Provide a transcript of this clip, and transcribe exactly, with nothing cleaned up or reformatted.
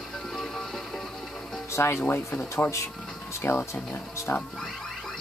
Besides, wait for the torch skeleton to stop.